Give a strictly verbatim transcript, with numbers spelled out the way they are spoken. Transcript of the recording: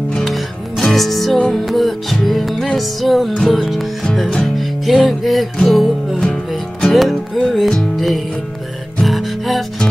We missed so much, we missed so much, I can't get over it every day, but I have.